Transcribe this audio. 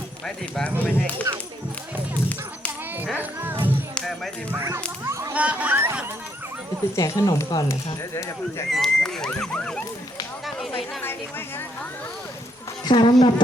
ไม้ดิบมาก็ไม่ให้ ฮะ ใครเอาไม้ดิบมา จะไปแจกขนมก่อนเลยค่ะ เดี๋ยวเดี๋ยวอย่าเพิ่งแจกไม่อยู่ ค่ะลำดับ